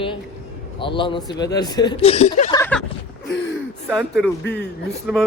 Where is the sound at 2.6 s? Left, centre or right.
Centre.